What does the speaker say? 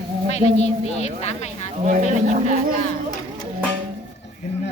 ไม้ละ 20 สามไม้ 50 ไม้ละ 25 จ้า